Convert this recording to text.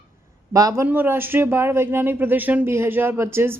52મો રાષ્ટ્રીય બાળ વૈજ્ઞાનિક પ્રદર્શન 2025.